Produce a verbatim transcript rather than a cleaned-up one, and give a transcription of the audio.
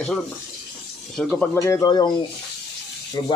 Sunod, sunod ko paglagay ito yung.